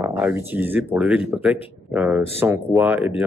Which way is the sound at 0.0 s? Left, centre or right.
Centre.